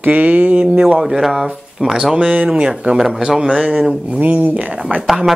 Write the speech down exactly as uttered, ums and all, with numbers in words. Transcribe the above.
Porque meu áudio era mais ou menos, minha câmera mais ou menos, ruim, era, mas tava mais.